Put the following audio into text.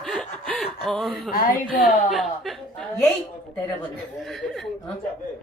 아이고, 예이! 여러분. 어?